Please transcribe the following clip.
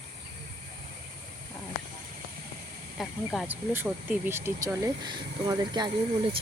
আর এখন গাছগুলো সত্যি বৃষ্টির জলে, তোমাদেরকে আগেই বলেছি।